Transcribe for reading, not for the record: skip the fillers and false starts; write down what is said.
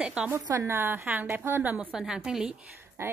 Sẽ có một phần hàng đẹp hơn và một phần hàng thanh lý. Đấy.